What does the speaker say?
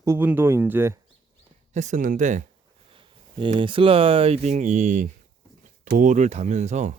부분도 이제 했었는데 이 슬라이딩 이 도어를 다면서.